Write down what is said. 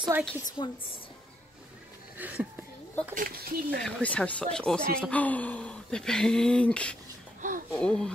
Like it's once. Look at the kitty. They always have such awesome stuff. Oh, they're pink. Oh.